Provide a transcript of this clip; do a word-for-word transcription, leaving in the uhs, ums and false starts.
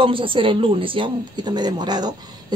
Vamos a hacer el lunes, ya un poquito me he demorado.